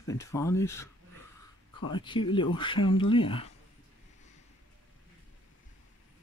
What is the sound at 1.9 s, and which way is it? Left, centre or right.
Speech, centre.